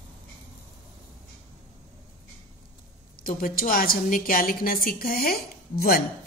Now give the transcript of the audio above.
तो बच्चों आज हमने क्या लिखना सीखा है? 1।